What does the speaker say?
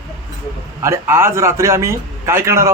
आणि आज रात्री आम्ही काय करणार आहोत?